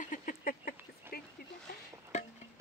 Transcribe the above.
Springt wieder.